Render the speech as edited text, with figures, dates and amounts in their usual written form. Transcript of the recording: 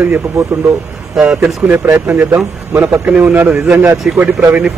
చెప్పబోతుండో తెలుసుకునే ప్రయత్నం చేద్దాం. మన పక్కనే ఉన్నాడు నిజంగా చీకోటి ప్రవీణ్.